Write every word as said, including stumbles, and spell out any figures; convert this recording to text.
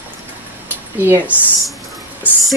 Yes.